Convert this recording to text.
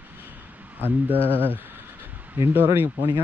அந்த எண்டு வரை நீங்கள் போனீங்கன்னா.